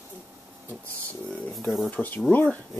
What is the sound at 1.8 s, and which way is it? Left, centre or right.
Speech, left.